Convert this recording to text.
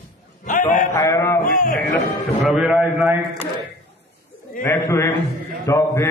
Dog Khaira with handler Raviraj Naik. Next to him, dog.